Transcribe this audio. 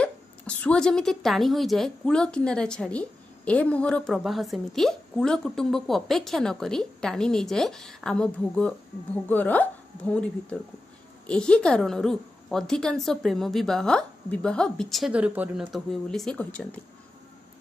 ସୁଅ ଯେମିତି ଟାଣି ହୋଇଯାଏ କୂଳ କିନାରା ଛାଡ଼ି, ଏ ମୋହର ପ୍ରବାହ ସେମିତି କୂଳ କୁଟୁମ୍ବକୁ ଅପେକ୍ଷା ନ କରି ଟାଣି ନେଇଯାଏ ଆମ ଭୋଗର ଭଉଁରୀ ଭିତରକୁ। ଏହି କାରଣରୁ ଅଧିକାଂଶ ପ୍ରେମ ବିବାହ ବିବାହ ବିଚ୍ଛେଦରେ ପରିଣତ ହୁଏ ବୋଲି ସେ କହିଛନ୍ତି।